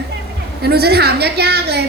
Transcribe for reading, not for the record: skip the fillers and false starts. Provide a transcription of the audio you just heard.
เดี๋ยวหนูจะถามยากๆเลย